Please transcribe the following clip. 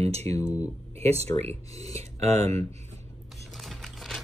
Into history.